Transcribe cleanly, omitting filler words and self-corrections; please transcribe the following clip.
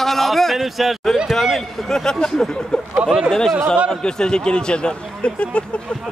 Aferin Sercan. Kamil. Oğlum deme şimdi sarı kart gösterecek gel içeride.